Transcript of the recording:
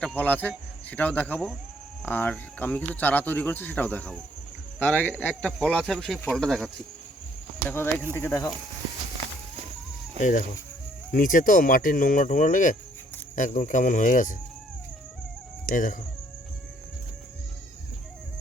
একটা ফল আছে সেটাও দেখাবো, আর আমি কিছু চারা তৈরি করছি সেটাও দেখাবো। তার আগে একটা ফল আছে, আমি সেই ফলটা দেখাচ্ছি। দেখো এখান থেকে দেখাও, এই দেখো নিচে তো মাটির নোংরা টোংরা লেগে একদম কেমন হয়ে গেছে। এই দেখো।